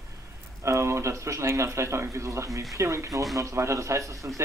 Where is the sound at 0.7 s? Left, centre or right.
Right.